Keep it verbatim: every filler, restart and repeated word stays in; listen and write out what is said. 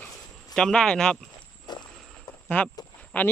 จำได้นะครับ นะครับ